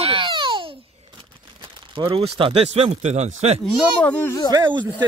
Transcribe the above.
Otvori usta, de sve mu te dani, sve. Nema više. Sve uzmite.